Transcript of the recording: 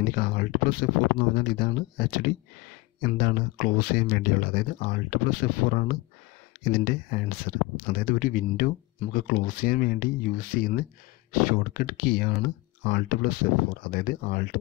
എനിക്ക് Alt plus F4 എന്ന് പറഞ്ഞാൽ ഇതാണ് ആക്ച്വലി എന്താണ് ക്ലോസ് ചെയ്യാൻ വേണ്ടിയുള്ള, അതായത് Alt plus F4 ആണ് ഇതിന്റെ ആൻസർ. അതായത് ഒരു വിൻഡോ നമുക്ക് ക്ലോസ് ചെയ്യാൻ വേണ്ടി യൂസ് ചെയ്യുന്ന short cut key ആണ് Alt plus F4. അതായത് ആൾട്ട്.